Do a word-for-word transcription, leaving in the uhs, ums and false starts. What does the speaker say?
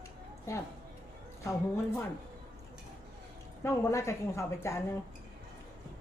แซ่บ ข้าวหุงฮ้อนๆน้องโบนัสก็กินข้าวไปจานหนึง